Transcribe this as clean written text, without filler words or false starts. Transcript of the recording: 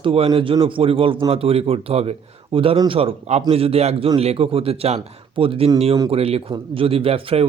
বাস্তবায়নের জন্য পরিকল্পনা তৈরি করতে হবে। উদাহরণস্বরূপ, আপনি যদি একজন লেখক হতে চান, প্রতিদিন নিয়ম করে লিখুন। যদি ব্যবসায়ী।